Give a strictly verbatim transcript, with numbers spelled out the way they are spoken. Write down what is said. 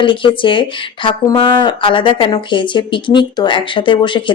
লিখেছে, ঠাকুমা আলাদা কেন খেয়েছে, পিকনিক তো একসাথে বসে খেতে।